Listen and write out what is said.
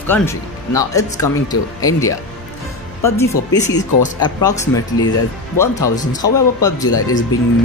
Country. Now it's coming to India. PUBG for PC costs approximately 1000. However, PUBG Lite is being